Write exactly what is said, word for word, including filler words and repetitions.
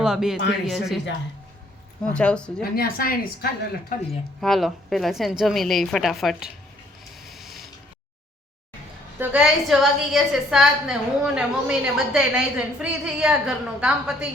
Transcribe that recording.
સવા બે થઈ ગયા છે. હું જાઉં છું જો. અને આ સાયણીસ ખાલી એટલે ઠરી જાય. હાલો, પેલા છે ને જમી લઈ ફટાફટ. તો ગાઈસ, જો વાગી ગયા છે સાત ને હું ને મમ્મી ને બધાય નાહી ધોઈને ફ્રી થઈ ગયા, ઘરનું કામ પતી.